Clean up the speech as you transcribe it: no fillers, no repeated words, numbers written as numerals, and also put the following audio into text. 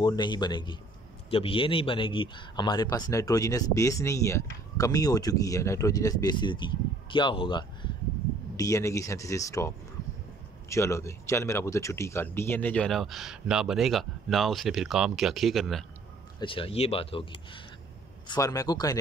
वो नहीं बनेगी। जब ये नहीं बनेगी, हमारे पास नाइट्रोजनस बेस नहीं है, कमी हो चुकी है नाइट्रोजनस बेसिस की, क्या होगा? डीएनए की सिंथेसिस स्टॉप। चलो भाई चल मेरा पुत्र छुट्टी कर, डीएनए जो है ना ना बनेगा ना उसने फिर काम क्या खे करना है। अच्छा ये बात होगी। फार्माकोकाइनेटिक्स।